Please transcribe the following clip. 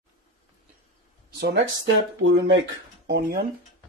So next step, we will make onion.